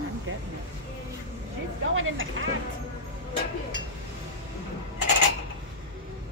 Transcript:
I'm getting it. She's going in the cat.